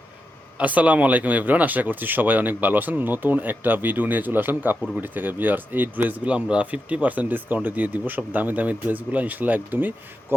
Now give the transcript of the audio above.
আসসালামু আলাইকুম এভরিওয়ান, আশা করছি সবাই অনেক ভালো আছেন। নতুন একটা ভিডিও নিয়ে চলে আসলাম কাপড় বিডি থেকে। ভিউয়ার্স, এই ড্রেসগুলো আমরা 50% ডিসকাউন্টে দিয়ে দিব। সব দামি দামি ড্রেসগুলো ইনশাল্লাহ একদমই কম।